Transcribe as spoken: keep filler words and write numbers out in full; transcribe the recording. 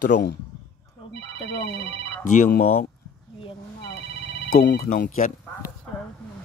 ទ្រង់ ទ្រង់ យាងមក យាងមក គង់ក្នុងចិត្ត ចូលក្នុង។